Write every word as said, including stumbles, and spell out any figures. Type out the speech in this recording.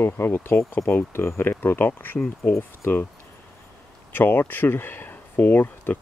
I will talk about the reproduction of the charger for the